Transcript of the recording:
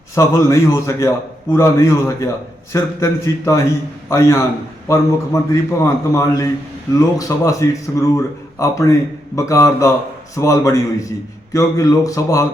سپھل نہیں ہو سکیا، پورا نہیں ہو سکیا۔ صرف تن سیٹاں ہی آئیاں ہن۔ پر مکھ منتری بھگونت مان لئی لوک سبھا سیٹ سنگرور اپنے وقار دا سوال بنی ہوئی سی، کیونکہ لوک سبھا۔